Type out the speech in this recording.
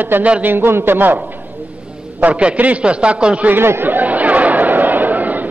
Tener ningún temor, porque Cristo está con su iglesia.